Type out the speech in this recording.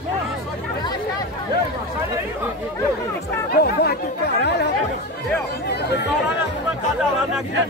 Covarde do caralho, rapaz. Pessoal lá na bancada lá na.